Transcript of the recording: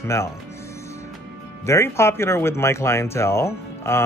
Smell. Very popular with my clientele.